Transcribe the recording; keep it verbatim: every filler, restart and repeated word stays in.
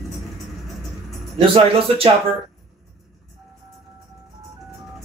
Looks like I lost the chopper.